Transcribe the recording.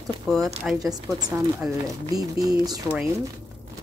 To put, I just put some baby shrimp.